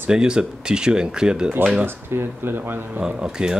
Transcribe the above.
Then use a tissue and clear the oil. Just clear the oil. Okay.